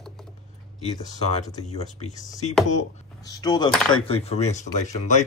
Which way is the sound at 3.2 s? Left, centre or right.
Centre.